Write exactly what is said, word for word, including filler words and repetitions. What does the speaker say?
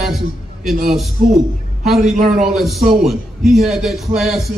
In uh, school? How did he learn all that sewing? He had that class.